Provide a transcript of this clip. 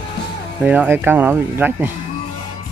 Đây nó cái căng nó bị rách này.